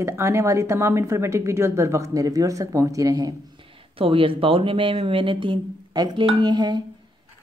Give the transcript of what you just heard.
आने वाली तमाम इन्फॉर्मेटिव वीडियोस बर वक्त मेरे व्यूअर्स तक पहुंचती रहें। तो व्यूअर्स, बाउल में मैंने 3 एग ले लिए हैं।